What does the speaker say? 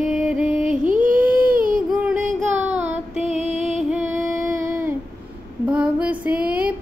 तेरे ही गुण गाते हैं, भव से।